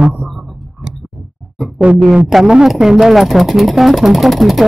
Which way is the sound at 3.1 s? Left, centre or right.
Centre.